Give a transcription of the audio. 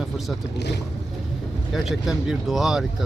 Fırsatı bulduk. Gerçekten bir doğa harikası.